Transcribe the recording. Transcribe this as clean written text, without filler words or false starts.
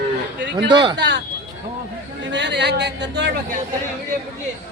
ಒಂದು. ಯಾಕೆ?